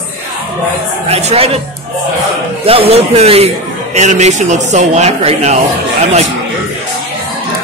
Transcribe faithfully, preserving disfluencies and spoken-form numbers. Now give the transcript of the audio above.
I tried it. That low parry animation looks so whack right now. I'm like.